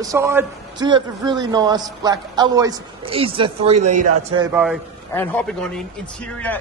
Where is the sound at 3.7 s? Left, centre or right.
Right.